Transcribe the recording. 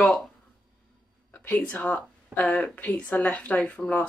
Got a Pizza Hut pizza left over from last